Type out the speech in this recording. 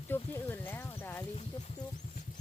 จุ๊บที่อื่นแล้ว darling จุ๊บจุ๊บ.